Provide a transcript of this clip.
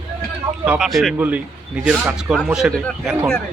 সব ট্রেনগুলি নিজের কাজকর্ম সেরে এখন।